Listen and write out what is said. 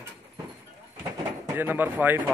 ये नंबर 5।